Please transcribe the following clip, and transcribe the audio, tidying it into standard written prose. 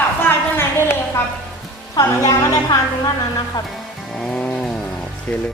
ราบไหว้ด้านในได้เลยครับ ถอดหนังยางและนายพรานตรงด้านนั้นนะครับ อ๋อโอเคเลย